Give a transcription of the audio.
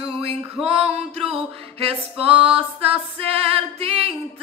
Encontro resposta certa.